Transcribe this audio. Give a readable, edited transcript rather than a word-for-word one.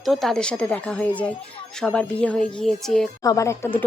তো তাদের সাথে দেখা হয়ে যায়। সবার বিয়ে হয়ে গিয়েছে, সবার একটা দুটো।